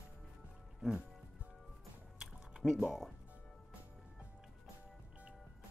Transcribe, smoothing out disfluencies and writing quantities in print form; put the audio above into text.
Meatball.